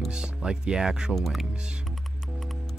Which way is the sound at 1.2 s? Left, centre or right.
Centre.